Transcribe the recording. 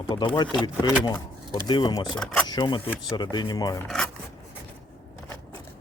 То давайте відкриємо, подивимося, що ми тут всередині маємо.